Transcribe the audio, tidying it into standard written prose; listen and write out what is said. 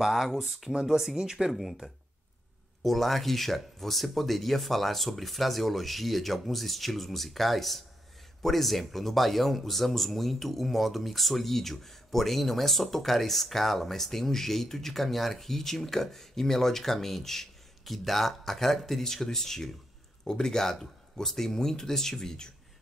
Barros, que mandou a seguinte pergunta. Olá, Richard. Você poderia falar sobre fraseologia de alguns estilos musicais? Por exemplo, no baião usamos muito o modo mixolídio, porém não é só tocar a escala, mas tem um jeito de caminhar rítmica e melodicamente, que dá a característica do estilo. Obrigado, gostei muito deste vídeo.